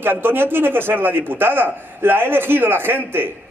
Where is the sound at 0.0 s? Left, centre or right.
Right.